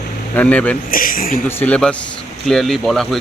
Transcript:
নেবেন, কিন্তু syllabus clearly বলা হয়েছে।